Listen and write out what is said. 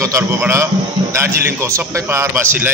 तर्फबाट दार्जिलिङको सबै पहाडवासीलाई।